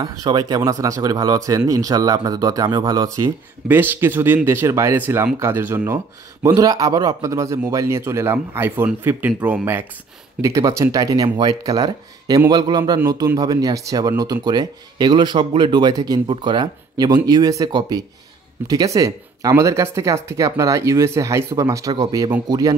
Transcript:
সবাই কেমন আছেন? আশা করি ভালো আছেন। ইনশাল্লাহ আপনাদের দোয়াতে আমিও ভালো আছি। বেশ কিছুদিন দেশের বাইরে ছিলাম কাজের জন্য। বন্ধুরা, আবারও আপনাদের মাঝে মোবাইল নিয়ে চলে এলাম, iPhone 15 pro max. দেখতে পাচ্ছেন titanium white colour. এই মোবাইলগুলো আমরা নতুনভাবে নিয়ে আসছি আবার নতুন করে। এগুলো সবগুলো দুবাই থেকে ইনপুট করা এবং ইউএসএ কপি, ঠিক আছে? আমাদের কাছ থেকে আজ থেকে আপনারা USA high super master copy এবং কোরিয়ান।